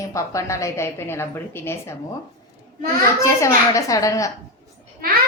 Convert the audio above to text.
పప్పు అన్నాలు అయితే అయిపోయినాయి, అప్పటికి తినేసాము. ఇంకా వచ్చేసాము అనమాట సడన్గా.